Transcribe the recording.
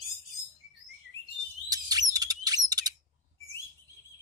(no speech)